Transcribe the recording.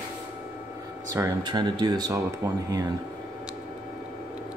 Sorry, I'm trying to do this all with one hand.